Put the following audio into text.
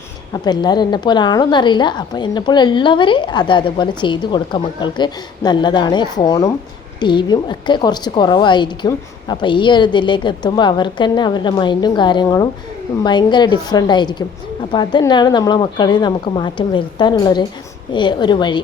അപ്പോൾ എല്ലാവരും എന്നെപ്പോലാണോന്നറിയില്ല. അപ്പോൾ എന്നെപ്പോലെ ഉള്ളവർ അതുപോലെ ചെയ്ത് കൊടുക്കുക മക്കൾക്ക്, നല്ലതാണ്. ഫോണും ടിവിയും ഒക്കെ കുറച്ച് കുറവായിരിക്കും. അപ്പോൾ ഈ ഒരു ഇതിലേക്ക് എത്തുമ്പോൾ അവർക്ക് തന്നെ അവരുടെ മൈൻഡും കാര്യങ്ങളും ഭയങ്കര ഡിഫറെന്റ് ആയിരിക്കും. അപ്പോൾ അത് തന്നെയാണ് നമ്മളെ മക്കളിൽ നമുക്ക് മാറ്റം വരുത്താനുള്ളൊരു വഴി.